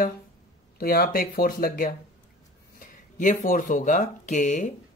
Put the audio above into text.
तो यहां पे एक फोर्स लग गया, ये फोर्स होगा के।